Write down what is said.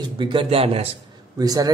Is bigger than us. We